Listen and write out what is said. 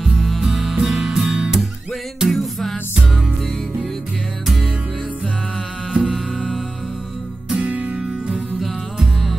When you find something you can't live without, hold on.